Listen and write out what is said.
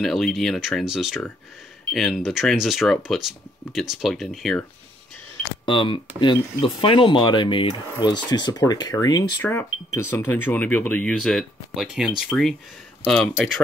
An LED and a transistor. And the transistor outputs gets plugged in here. And the final mod I made was to support a carrying strap, because sometimes you want to be able to use it like hands-free. I